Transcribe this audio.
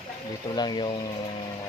Dito lang yung